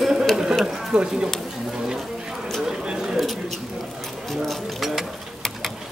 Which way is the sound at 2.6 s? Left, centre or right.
Centre.